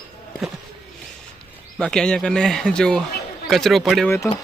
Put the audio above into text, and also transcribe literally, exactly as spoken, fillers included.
બાકી અહીંયા કને જો કચરો પડ્યો હોય તો.